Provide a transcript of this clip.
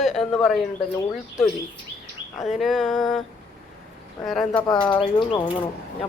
എന്ന് പറയുന്നുണ്ടല്ലോ, ഉൾത്തൊലി. അതിന് വേറെ എന്താ പറയുമെന്ന് തോന്നണം. ഞാൻ.